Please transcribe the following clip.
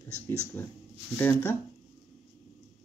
Plus b square అంటే ఎంత?